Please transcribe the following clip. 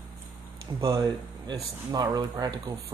But it's not really practical.